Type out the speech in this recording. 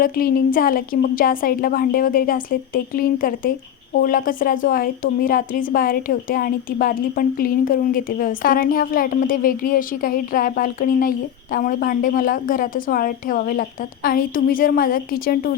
Cleaning झालं की मग ज्या साईडला भांडे वगैरे घासले ते क्लीन करते. ओला कचरा जो आहे तो मी रात्रीच बाहेर ठेवते आणि ती बादली पण क्लीन करून घेते व्यवस्थित, कारण ह्या फ्लॅटमध्ये वेगळी अशी काही ड्राय बाल्कनी नाही आहे, त्यामुळे भांडे मला घरातच वाळत ठेवावे लागतात. आणि तुम्ही जर माझा किचन टूर